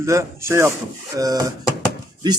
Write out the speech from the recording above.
Şey yaptım. Diş.